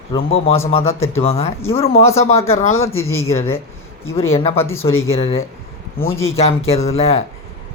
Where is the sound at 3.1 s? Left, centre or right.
Left.